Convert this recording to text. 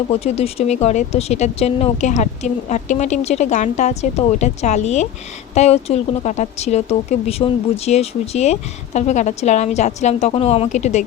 প্রচুর দুষ্টুমি করে, তো সেটার জন্য ওকে হাট্টিমাটিম যেটা গানটা আছে তো ওইটা চালিয়ে তাই ওর চুলগুলো কাটাচ্ছিলো। তো ওকে ভীষণ বুঝিয়ে সুঝিয়ে তারপরে কাটাচ্ছিলো। আর আমি যাচ্ছিলাম তখন ও আমাকে একটু।